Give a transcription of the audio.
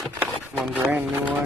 One brand new one.